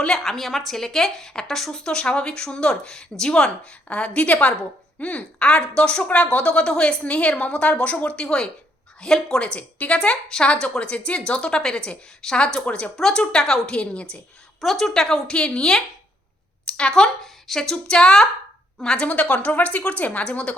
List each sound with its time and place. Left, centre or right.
0.0 s a woman's voice: centre
14.6 s a woman's voice: centre